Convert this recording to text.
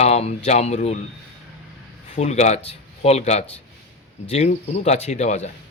আম, জামরুল, ফুল গাছ, ফল গাছ, যে কোনো গাছেই দেওয়া যায়।